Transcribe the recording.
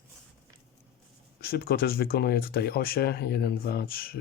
Szybko też wykonuję tutaj osie. 1, 2, 3,